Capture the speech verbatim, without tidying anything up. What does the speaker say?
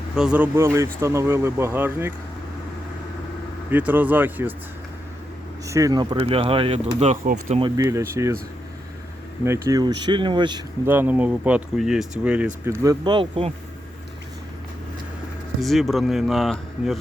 Розробили і встановили багажник. Вітрозахист щільно прилягає до даху автомобіля через м'який ущільнювач. В даному випадку є виріз під ледбалку. Зібраний на.